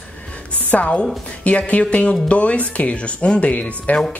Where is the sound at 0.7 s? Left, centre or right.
Left.